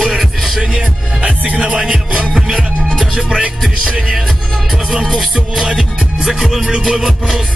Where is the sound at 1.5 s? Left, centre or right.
Right.